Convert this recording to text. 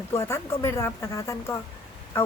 ตัวท่านก็ไม่รับนะคะ ท่านก็เอา